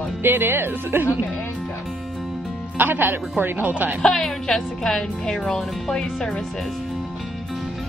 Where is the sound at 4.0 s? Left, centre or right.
Centre.